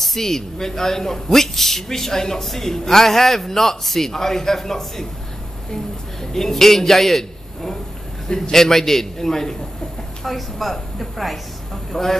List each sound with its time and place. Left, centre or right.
0.0 s a man's voice: centre
6.3 s a man's voice: centre
10.2 s a woman's voice: centre